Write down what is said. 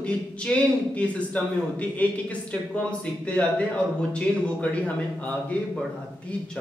Chain के system में होती है, एक एक स्टेप को हम सीखते जाते हैं और वो चेन, वो कड़ी हमें आगे बढ़ाती।